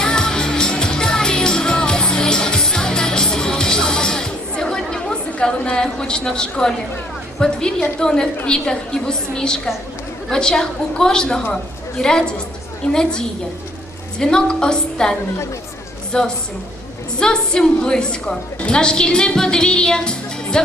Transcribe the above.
Дарим розы, все как Сьогодні музика лунає гучно в школі. Подвір'я тоне в квітах і в усмішках. В очах у кожного і радість, і надія. Дзвінок останній. Зовсім, зовсім близько. На шкільне подвір'я.